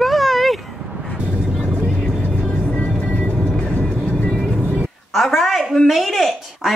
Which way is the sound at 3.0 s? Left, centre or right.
Left.